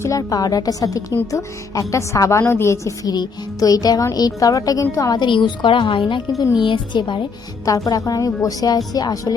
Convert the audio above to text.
আর পাউডারটার সাথে কিন্তু একটা সাবানও দিয়েছে ফ্রি। তো এটা এখন এই পাউডারটা কিন্তু আমাদের ইউজ করা হয় না, কিন্তু নিয়ে এসছে এবারে। তারপর এখন আমি বসে আছি। আসলে।